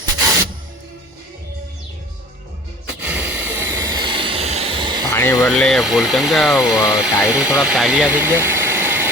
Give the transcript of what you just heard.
પાણી ભર લઈએ ફૂલ, કેમ કે ટાયરો થોડાક ચાલ્યા થઈ ગયા.